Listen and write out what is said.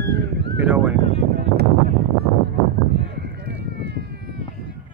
Pero bueno.